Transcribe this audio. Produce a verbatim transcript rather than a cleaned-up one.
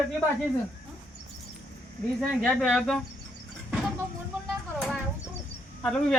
એટલી બાકી છે. વીસ ઘેર બેઠો તો. તો બહુ બોલ બોલ ના કરો, આવું તો. આટલું.